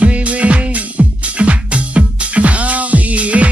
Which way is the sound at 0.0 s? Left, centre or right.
Right.